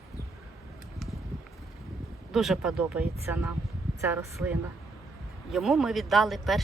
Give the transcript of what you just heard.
Дуже подобається нам ця рослина. Йому ми віддали перший.